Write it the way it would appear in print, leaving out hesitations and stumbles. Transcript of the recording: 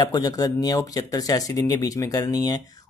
आपको जो करनी है वो 75 से 80 दिन के बीच में करनी है।